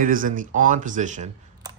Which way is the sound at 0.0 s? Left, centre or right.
Right.